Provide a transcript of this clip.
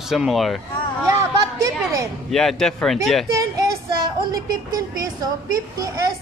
Similar. Yeah, but different. Yeah, different, yeah. 15 is only 15 peso. 50 is